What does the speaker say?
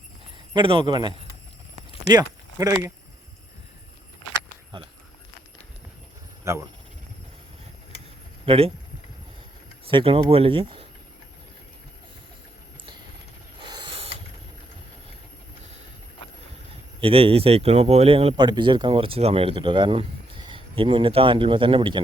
ഇങ്ങോട്ട് നോക്ക് വേണേ. ഇല്ലയോ, ഇങ്ങോട്ട് നോക്കിയേ. അതാ ഇതാ പോണം. റെഡി? സൈക്കിളുമ്പോൾ പോവല്ലേ? ഇതേ ഈ സൈക്കിളുമ്പോൾ പോലെ ഞങ്ങൾ പഠിപ്പിച്ചെടുക്കാൻ കുറച്ച് സമയം എടുത്തിട്ടോ. കാരണം ഈ മുന്നത്തെ ഹാൻഡിൽമേ തന്നെ പിടിക്കണം.